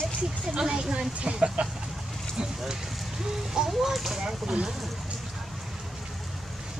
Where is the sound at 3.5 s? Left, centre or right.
Centre.